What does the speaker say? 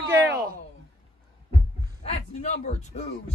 Gale. That's number 2.